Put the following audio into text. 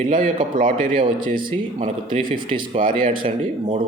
Villa యొక్క plot area వచ్చేసి మనకు 350 స్క్వేర్ యార్డ్స్ అండి. మూడు.